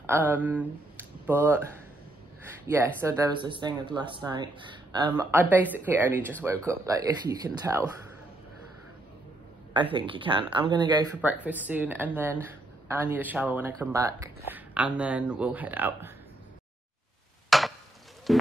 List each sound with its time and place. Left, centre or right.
0.0 s speech: centre
2.6 s speech: centre
9.8 s speech: centre
17.5 s a sound: centre
18.3 s music: centre